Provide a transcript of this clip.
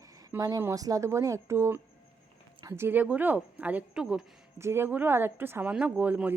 মানে মশলা দেবো না, একটু জিরে গুঁড়ো আর একটু সামান্য গোলমরিচ।